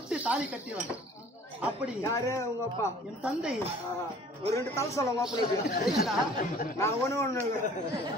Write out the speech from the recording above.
தாலி கட்டியவன். அப்படி யாரு உங்க அப்பா? என் தந்தை. ஒரு ரெண்டு தலை சொல்ல உங்க அப்பா. நான் ஒண்ணு ஒண்ணு.